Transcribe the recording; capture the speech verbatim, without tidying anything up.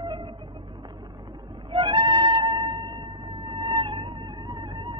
(no speech)